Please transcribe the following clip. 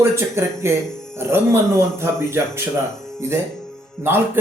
ಚಕ್ರಕ್ಕೆ ರಮ್ ಅನ್ನುವಂಥ ಬೀಜಾಕ್ಷರ ಇದೆ. ನಾಲ್ಕನೇ.